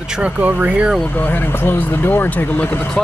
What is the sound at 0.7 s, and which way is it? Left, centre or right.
Speech, centre.